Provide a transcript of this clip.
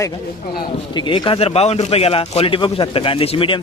आहे का? ठीक आहे, 1052 रुपये गेला. क्वालिटी बघू शकता कांद्याची, मीडियम.